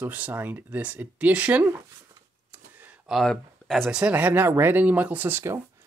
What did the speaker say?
Signed this edition. As I said, I have not read any Michael Cisco.